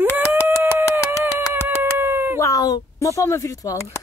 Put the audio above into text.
Uau! Uma palma virtual.